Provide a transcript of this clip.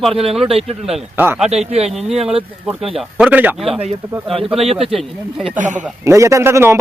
പറഞ്ഞില്ല, ഞങ്ങൾ ഡേറ്റ് ഇട്ടുണ്ടായിരുന്നു. ആ ഡേറ്റ് കഴിഞ്ഞ് ഇനി ഞങ്ങൾ കൊടുക്കണില്ല. കൊടുക്കണില്ല. ഇനിയിപ്പോ നെയ്യത്തെ കഴിഞ്ഞ്. നെയ്യത്ത് എന്താ നോമ്പ്?